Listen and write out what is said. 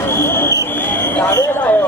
ダメだよ。